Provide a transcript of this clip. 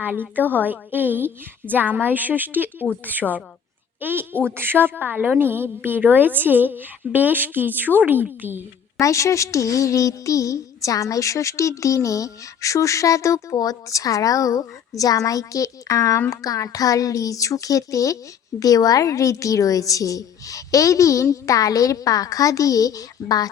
পালিত হয় এই জামাই ষষ্ঠী উৎসব। এই উৎসব পালনে রয়েছে বেশ কিছু রীতি। জামাই ষষ্ঠী রীতি। জামাই ষষ্ঠীর দিনে সুস্বাদু পদ ছাড়াও জামাইকে আম, কাঁঠাল, লিচু খেতে দেওয়ার রীতি রয়েছে। এই দিন তালের পাখা দিয়ে।